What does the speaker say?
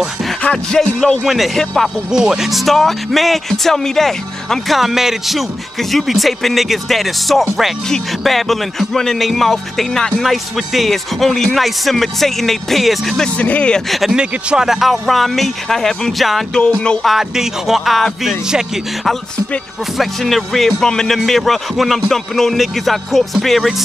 How J-Lo win a hip-hop award? Star, man, tell me that. I'm kinda mad at you, cause you be taping niggas that insult rap. Keep babbling, running they mouth, they not nice with theirs. Only nice imitating they peers. Listen here, a nigga try to outrhyme me, I have him John Doe, no ID, on IV, check it. I spit reflection of red rum in the mirror. When I'm dumping on niggas, I corpse spirits.